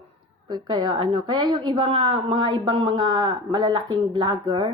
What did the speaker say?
Kaya ano, kaya yung ibang mga malalaking vlogger,